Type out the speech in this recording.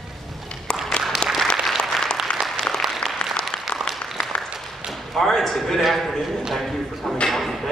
All right, so good afternoon, and thank you for coming out today.